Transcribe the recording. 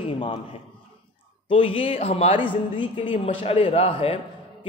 इमाम हैं। तो ये हमारी ज़िंदगी के लिए मशाल राह है।